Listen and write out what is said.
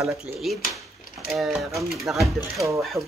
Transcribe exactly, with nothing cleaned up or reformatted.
صلاة العيد. آه غنذبحوا.